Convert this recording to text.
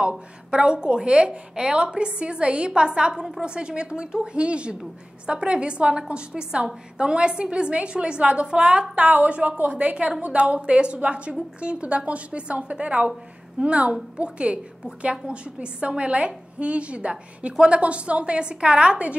Para ocorrer, ela precisa aí passar por um procedimento muito rígido. Está previsto lá na Constituição. Então, não é simplesmente o legislador falar, ah, tá, hoje eu acordei e quero mudar o texto do artigo 5º da Constituição Federal. Não. Por quê? Porque a Constituição ela é rígida. E quando a Constituição tem esse caráter de